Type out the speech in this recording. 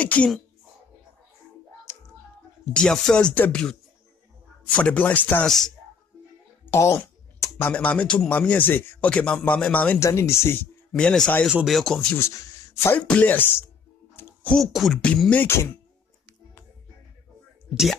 Making their first debut for the Black Stars or maame to maame yɛn sɛ okay, maame dani ne sei meyɛ ne saa yɛ so bɛyɛ confused. Five players who could be making their.